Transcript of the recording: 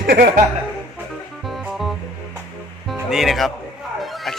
นี่นะครับ